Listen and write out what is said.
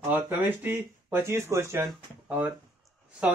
और chemistry 25 question और 100।